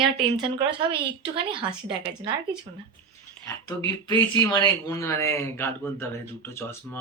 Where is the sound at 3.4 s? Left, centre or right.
Centre.